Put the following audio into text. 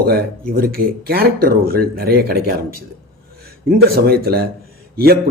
இவருக்கு கேரக்டர் ரோல்கள் நிறைய கிடைக்க ஆரம்பிச்சது. இந்த சமயத்தில் இயக்குனர்.